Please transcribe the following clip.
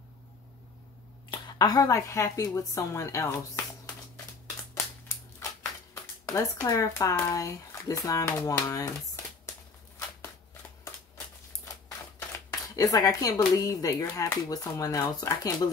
I heard like happy with someone else. Let's clarify this Nine of Wands. It's like, I can't believe that you're happy with someone else. I can't believe.